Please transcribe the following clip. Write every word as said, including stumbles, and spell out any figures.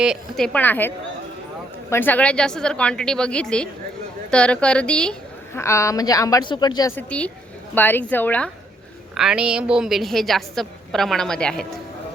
ते पण आहेत. पण सगळ्यात जास्त जर क्वांटिटी बघितली तर कर्दी, अ, म्हणजे आंबाट सुकट जी असते ती, बारीक जवळा आणि बोंबील हे जास्त प्रमाणामध्ये आहेत.